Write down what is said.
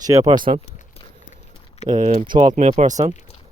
Şey yaparsan, çoğaltma yaparsan.